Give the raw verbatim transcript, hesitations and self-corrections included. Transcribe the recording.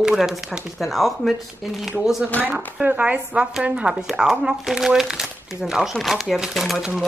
Oder das packe ich dann auch mit in die Dose rein. Apfelreiswaffeln habe ich auch noch geholt. Die sind auch schon auf. Die habe ich dann heute Morgen.